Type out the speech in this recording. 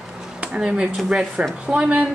And then move to red for employment.